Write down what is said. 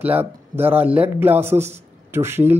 Lab, there are lead glasses to shield.